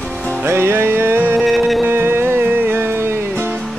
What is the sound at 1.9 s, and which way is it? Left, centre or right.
Music, right.